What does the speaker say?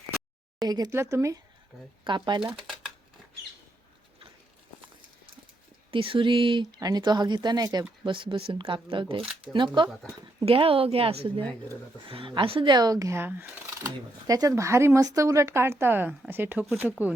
हे घेतलं तुम्ही? काय? कापायला ती सुरी आणि तो हा घेता नाही काय? बसून कापता होते. नको, घ्या हो, घ्या, असू द्या. नाही गरज आता समोर. असू द्या हो, घ्या. नाही बघा. त्याच्यात भारी मस्त उलट काढता असे ठोकू ठोकून.